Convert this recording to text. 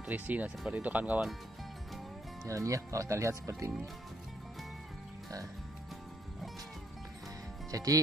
Nutrisi. Nah, seperti itu kawan-kawan. Nah, ini ya kalau kita lihat seperti ini. Nah, jadi